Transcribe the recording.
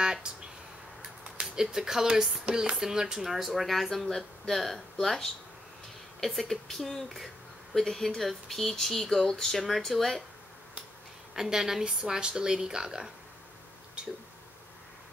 The color is really similar to NARS Orgasm lip, the blush. It's like a pink with a hint of peachy gold shimmer to it. And then let me swatch the Lady Gaga too.